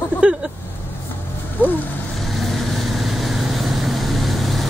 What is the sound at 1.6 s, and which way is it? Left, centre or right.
Speech, left.